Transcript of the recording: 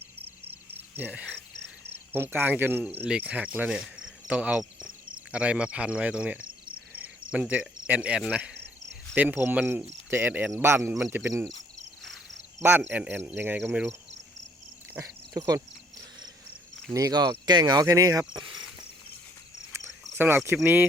เนี่ย ผมกางจนเหล็กหักแล้วเนี่ย ต้องเอา อะไรมาพันไว้ตรงเนี้ย มันจะแอนแอนนะ เต็นท์ผมมันจะแอนแอนบ้านมันจะเป็น บ้านแอนแอนยังไงก็ไม่รู้ อ่ะทุกคน นี่ก็แก้เหงาแค่นี้ครับ สำหรับคลิปนี้